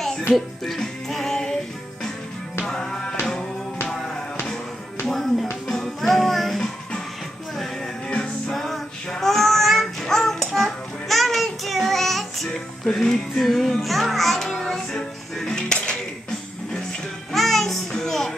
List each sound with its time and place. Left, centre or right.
0.7 s music: centre
2.6 s music: centre
5.0 s music: centre
8.1 s music: centre
8.5 s music: centre
9.1 s child singing: centre
12.8 s music: centre
17.3 s music: centre